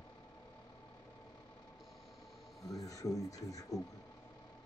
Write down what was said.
Og jeg så i teleskopet.